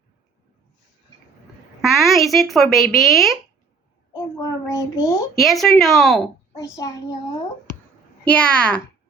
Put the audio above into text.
Huh? Is it for baby? Is for baby? Yes or no? Yes or no? Yeah.